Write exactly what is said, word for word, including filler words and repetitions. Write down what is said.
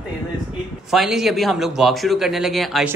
Finally जी अभी हम लोग वॉक शुरू करने लगे हैं। आयशा।